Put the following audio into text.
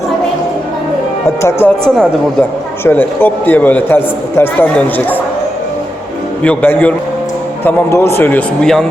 Hadi takla atsana hadi burada. Şöyle hop diye böyle tersten döneceksin. Yok, ben görmem. Tamam, doğru söylüyorsun. Bu yan.